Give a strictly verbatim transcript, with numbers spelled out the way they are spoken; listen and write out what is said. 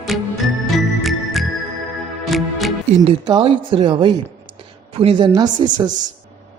இன்று தாய் திரு அவை புனித நர்சிசஸ்.